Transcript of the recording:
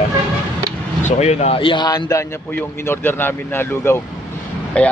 So ngayon, ihahanda niya po yung in-order namin na lugaw. Kaya